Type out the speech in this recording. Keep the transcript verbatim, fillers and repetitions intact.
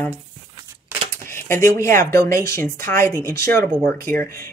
And then we have donations, tithing, and charitable work here.